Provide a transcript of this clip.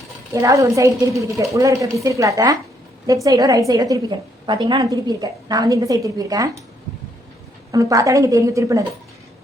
ஏதாவது ஒரு சைடு திருப்பி விட்டுட்டு உள்ளே இருக்கிற பிசிறு கிளாத்தை லெஃப்ட் சைடோ ரைட் சைடோ திருப்பிக்கணும். பார்த்தீங்கன்னா நான் திருப்பி இருக்கேன். நான் வந்து இந்த சைடு திருப்பியிருக்கேன். நமக்கு பார்த்தாலே இங்கே தெரியும் திருப்பினது.